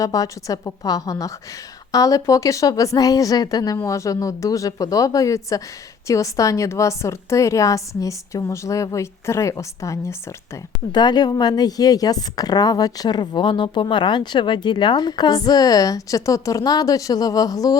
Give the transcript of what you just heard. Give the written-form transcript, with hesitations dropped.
Бачу це по пагонах. Але поки що без неї жити не можу. Ну, дуже подобаються ті останні два сорти рясністю, можливо, й три останні сорти. Далі в мене є яскрава червоно-помаранчева ділянка з чи то торнадо, чи лаваглу.